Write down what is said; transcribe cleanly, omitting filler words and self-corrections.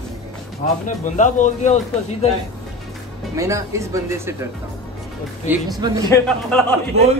आपने बंदा बोल दिया उसको सीधा ही। मैं ना इस बंदे से डरता हूँ। इस बंदे। बोल।